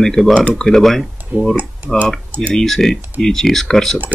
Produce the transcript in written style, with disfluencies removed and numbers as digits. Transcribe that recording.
के बाद ओके दबाएं और आप यहीं से ये चीज़ कर सकते।